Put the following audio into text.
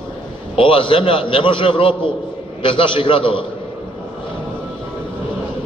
Ova zemlja ne može u Evropu bez naših gradova.